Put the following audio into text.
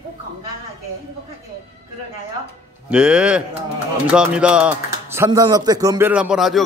꼭 건강하게 행복하게 걸어가요. 네, 감사합니다. 산산섭 때 건배를 한번 하죠.